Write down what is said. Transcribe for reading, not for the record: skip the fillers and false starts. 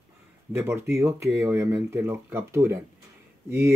deportivos que obviamente los capturan. Y